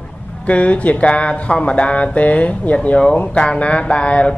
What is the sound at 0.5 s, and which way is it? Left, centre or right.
Speech, left.